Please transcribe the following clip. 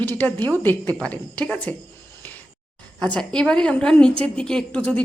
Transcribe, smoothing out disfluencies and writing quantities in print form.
দিয়েও দেখতে পারেন, ঠিক আছে। আচ্ছা, এবারে আমরা নিচের দিকে একটু যদি